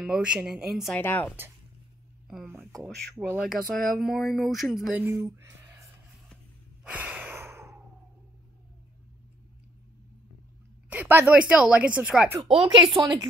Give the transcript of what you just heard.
Emotion and Inside Out. Oh my gosh. Well, I guess I have more emotions than you. By the way, still like and subscribe. Okay, Sonic.